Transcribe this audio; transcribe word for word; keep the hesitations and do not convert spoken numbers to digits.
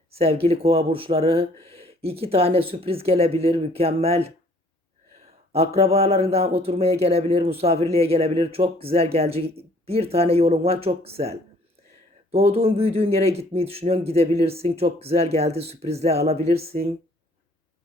Sevgili kova burçları, iki tane sürpriz gelebilir, mükemmel. Akrabalarından oturmaya gelebilir, misafirliğe gelebilir. Çok güzel gelecek. Bir tane yolun var, çok güzel. Doğduğun büyüdüğün yere gitmeyi düşünüyorsun, gidebilirsin. Çok güzel geldi, sürprizle alabilirsin.